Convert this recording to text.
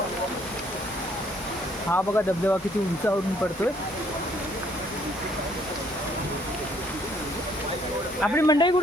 हा बघा धबधबा किती उंचावरून पडतोय. आपली मंडळी कुठे?